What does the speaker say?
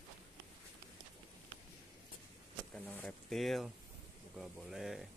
Kandang reptil juga boleh.